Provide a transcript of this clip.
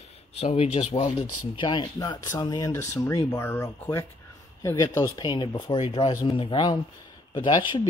So we just welded some giant nuts on the end of some rebar real quick. He'll get those painted before he drives them in the ground. But that should be